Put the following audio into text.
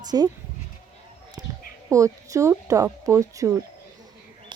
প্রচুর টক, প্রচুর।